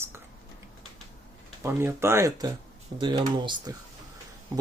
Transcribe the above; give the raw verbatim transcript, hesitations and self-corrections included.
Пам'ятаєте, в дев'яностих?